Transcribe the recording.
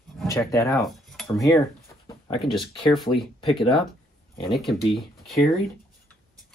Check that out. From here, I can just carefully pick it up and it can be carried.